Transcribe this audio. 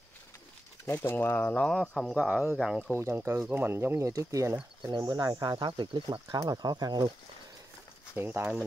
Nói chung nó không có ở gần khu dân cư của mình giống như trước kia nữa, cho nên bữa nay khai thác được liếc mật khá là khó khăn luôn. Hiện tại mình.